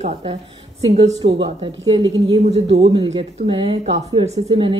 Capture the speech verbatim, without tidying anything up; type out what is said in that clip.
आता है, single stove आता है, ठीक है, लेकिन ये मुझे दो मिल गए थे। तो मैं काफ़ी अरसे से मैंने।